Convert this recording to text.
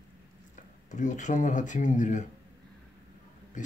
Buraya oturanlar hatim indiriyor.